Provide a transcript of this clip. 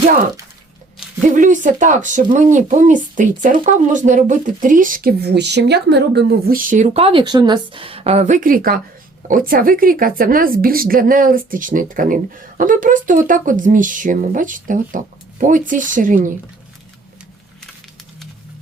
Я дивлюся так, щоб мені поміститися. Рукав можна робити трішки вужчим. Як ми робимо вужчий рукав, якщо в нас викрійка, оця викрійка, це в нас більш для нееластичної тканини. А ми просто отак от зміщуємо, бачите, отак, по цій ширині.